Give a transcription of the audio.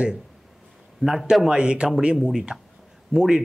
நட்டமாகி கம்பெனியை மூடிட்டான். மூடிட்டு.